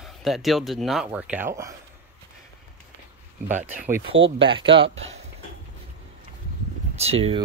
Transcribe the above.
That deal did not work out, but we pulled back up to